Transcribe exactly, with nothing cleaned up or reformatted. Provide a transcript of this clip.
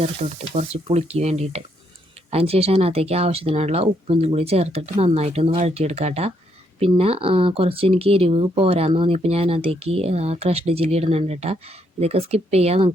ചേർത്ത് കൊടുത്തു, കുറച്ച് പുളിക്ക് വേണ്ടിയിട്ട്. അതിന് ശേഷം അതിനകത്തേക്ക് ആവശ്യത്തിനുള്ള ഉപ്പും കൂടി ചേർത്തിട്ട് നന്നായിട്ടൊന്ന് വഴറ്റിയെടുക്കാം കേട്ടോ. പിന്നെ കുറച്ച് എനിക്ക് എരിവ് പോരാന്ന് തോന്നിയപ്പോൾ ഞാൻ അതിനകത്തേക്ക് ക്രഷ്ഡ് ചില്ലി ഇടുന്നുണ്ട് കേട്ടോ. ഇതൊക്കെ സ്കിപ്പ് ചെയ്യാം.